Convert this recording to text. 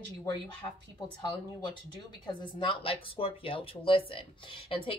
Where you have people telling you what to do, because it's not like Scorpio to listen and take.